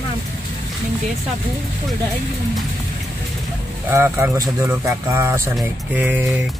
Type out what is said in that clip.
Ning desa Bungkul Dayung. Kanggo sedulur kakak saniki.